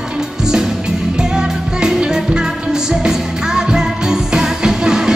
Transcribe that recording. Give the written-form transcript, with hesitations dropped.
Everything that I possess, I gladly sacrifice.